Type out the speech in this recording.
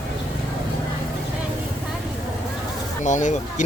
น้องนี่แบบกิน